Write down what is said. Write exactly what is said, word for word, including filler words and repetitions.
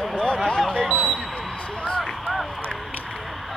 One, K G.